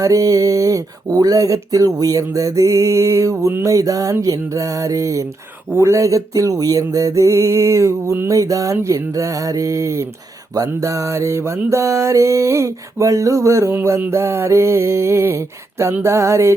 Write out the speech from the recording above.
உலகத்தில் உயர்ந்தது உண்மைதான் என்றாரே. உலகத்தில் உயர்ந்தது உண்மைதான் என்றாரே. வந்தாரே வந்தாரே வள்ளுவரும் வந்தாரே, தந்தாரே.